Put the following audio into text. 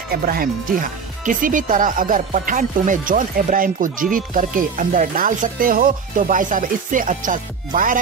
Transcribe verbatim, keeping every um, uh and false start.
Abraham. जी हाँ, किसी भी तरह अगर पठान टू में जॉन अब्राहम को जीवित करके अंदर डाल सकते हो तो भाई साहब इससे अच्छा बाहर।